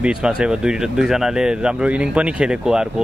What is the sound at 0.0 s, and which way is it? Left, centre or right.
Speech, centre.